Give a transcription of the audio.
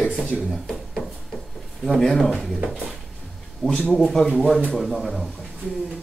X지 그냥. 그 다음 얘는 어떻게 돼? 55 곱하기 5 하니까 얼마가 나올까?